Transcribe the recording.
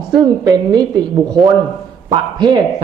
ซึ่งเป็นนิติบุคคลประเภท